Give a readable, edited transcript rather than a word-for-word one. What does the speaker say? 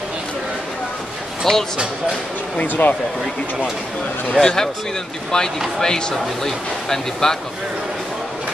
Also, She cleans it off after each one. You have to identify the face of the leaf and the back of the leaf.